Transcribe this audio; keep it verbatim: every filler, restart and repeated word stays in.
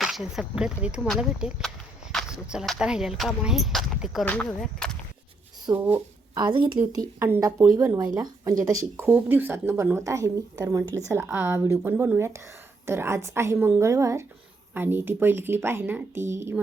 सगळ्यात आधी तुम्हाला भेटेल. सो चला, आता राहिलेलं काम आहे ते करून घेऊयात. सो आज घेतली होती अंडा पोळी बनवायला, म्हणजे तशी खूप दिवसातनं बनवत आहे मी, तर म्हटलं चला व्हिडिओ पण बनवूयात. तर आज आहे मंगळवार आणि ती पहिली क्लिप आहे ना ती.